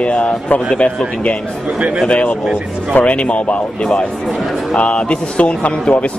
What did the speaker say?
Probably the best looking games available for any mobile device. This is soon coming to obviously.